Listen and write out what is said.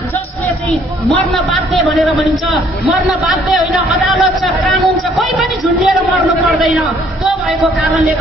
जसले चाहिँ मर्न बाध्य भनेर भनिन्छ, मर्न बाध्य होइन, अदालत छ, कानुन छ, कोही पनि झुन्डिएर मर्नु पर्दैन। त्यो भएको कारणले।